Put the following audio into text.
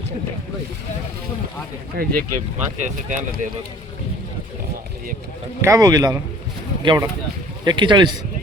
काय जे के मागचे असेल त्यांना दे बघ. काय भाव गेला ना गेवडा? 41.